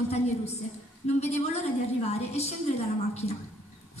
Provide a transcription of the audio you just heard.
Montagne russe. Non vedevo l'ora di arrivare e scendere dalla macchina.